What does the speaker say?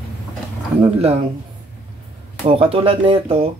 Ano lang. O, katulad nito.